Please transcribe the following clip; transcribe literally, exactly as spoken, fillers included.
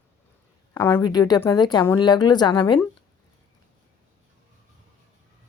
আমার ভিডিওটি আপনাদের কেমন লাগলো জানাবেন।